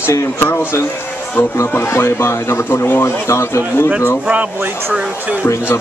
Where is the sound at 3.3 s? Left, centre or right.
Left.